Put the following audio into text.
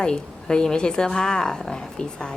เฮ้ย ไม่ใช่เสื้อผ้า free size.